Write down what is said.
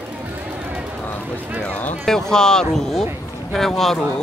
보시면 회화루.